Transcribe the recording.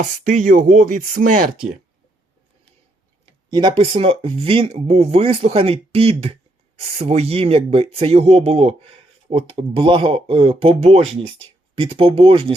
Спасти його від смерті. І написано, він був вислуханий під своїм, якби, це його було от, побожність, під побожність.